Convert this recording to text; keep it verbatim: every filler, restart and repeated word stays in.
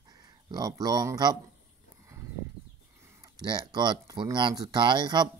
รอบรองครับ และก็ผลงานสุดท้ายครับ